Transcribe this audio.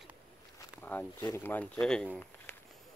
Mancing, mancing.